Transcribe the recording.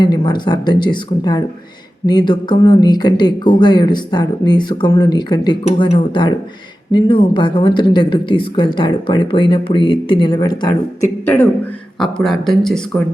నీ మనసు అర్థం చేసుకుంటాడు. నీ దుఃఖంలో నీకంటే ఎక్కువగా ఏడుస్తాడు. నీ సుఖంలో నీకంటే ఎక్కువగా నవ్వుతాడు. నిన్ను భగవంతుని దగ్గరకు తీసుకువెళ్తాడు. పడిపోయినప్పుడు ఎత్తి నిలబెడతాడు. తిట్టడు. అప్పుడు అర్థం చేసుకోండి.